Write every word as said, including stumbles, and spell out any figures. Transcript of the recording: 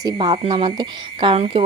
ভাত নামাতে, কারণ কি।